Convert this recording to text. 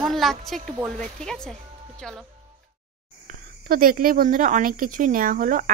কেমন লাগছে একটু বলবে, ঠিক আছে? তো চলো। তো দেখলেই বন্ধুরা অনেক কিছুই নেওয়া হলো।